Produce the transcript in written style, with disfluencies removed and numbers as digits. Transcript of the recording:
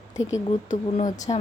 থেকে গুরুত্বপূর্ণ হচ্ছে।